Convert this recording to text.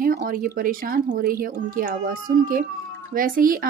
और ये परेशान हो रही है उनकी आवाज़ सुन के। वैसे ही।